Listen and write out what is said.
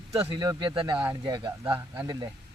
സിലോപ്പിയെ തന്നെ കാണിച്ചേക്കാം. ഇതാ കണ്ടില്ലേ?